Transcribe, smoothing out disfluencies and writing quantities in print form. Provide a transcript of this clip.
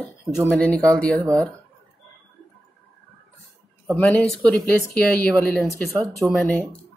जो मैंने निकाल दिया था बाहर। अब मैंने इसको रिप्लेस किया है ये वाले लेंस के साथ जो मैंने।